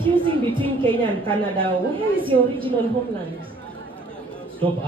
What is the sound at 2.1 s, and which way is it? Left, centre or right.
Speech, right.